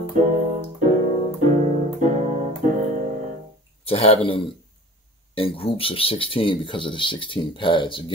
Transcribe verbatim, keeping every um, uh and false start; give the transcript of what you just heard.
To having them in groups of sixteen because of the sixteen pads. Again,